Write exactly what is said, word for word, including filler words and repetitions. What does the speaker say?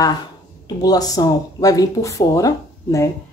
A tubulação vai vir por fora, né?